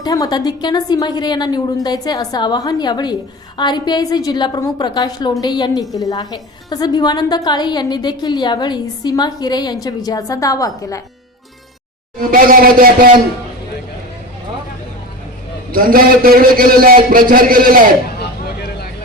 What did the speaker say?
मोठ्या मताधिक्यानं सीमा हिरे यांना निवडून द्यायचे असं आवाहन यावेळी आरपीआयचे जिल्हाप्रमुख प्रकाश लोंढे यांनी केलेलं आहे. तसंच भीमानंद काळे यांनी देखील यावेळी सीमा हिरे यांच्या विजयाचा दावा केलाय. विभागामध्ये आपण झंझावात दौरे केलेले आहेत, प्रचार केलेला आहे.